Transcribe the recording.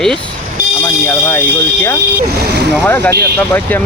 আমাৰ নিয়াৰ ভাই আহি গ'ল এতিয়া। নহয়, গাড়ী এটা এতিয়া।